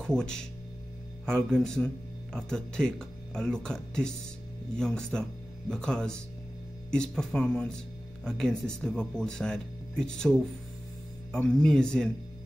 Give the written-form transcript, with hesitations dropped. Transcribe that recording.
Coach Hallgrimsson have to take a look at this youngster, because his performance against this Liverpool side, it's so amazing.